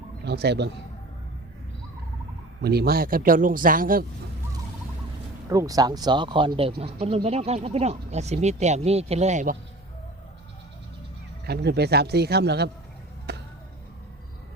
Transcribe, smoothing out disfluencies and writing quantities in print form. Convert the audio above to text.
ลองใส่เบิ่ง มื้อนี้มากับเจ้าลุงสางครับ รุ่งสางสอคอนเดิมมาคนรุ่นไปแล้วกันครับพี่น้องว่าสิมีแต้มมีเฉลยให้บ่ ขันขึ้นไป3-4ค่ำแล้วครับ